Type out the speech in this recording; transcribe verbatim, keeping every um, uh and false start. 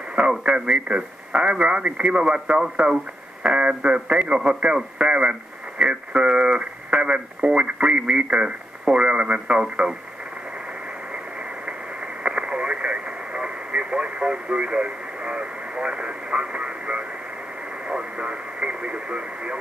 Oh, ten meters. I'm running kilowatts also, and uh, Tango Hotel seven, it's uh, seven point three meters, four elements also. Oh, okay. Um, yeah, mine's homebrew though. Uh, mine is homebrew uh, on uh, ten meter boom. The